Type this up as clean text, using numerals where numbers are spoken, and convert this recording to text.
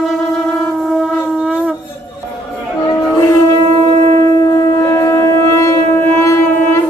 (no speech)